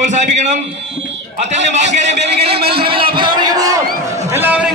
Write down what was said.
പ്രോത്സാഹിപ്പിക്കണം. അത്യന്തം വാക്കേറിയ ബേബിക്കേറിയ മത്സരം പുരോഗമിക്കുന്നു. എല്ലാവരും.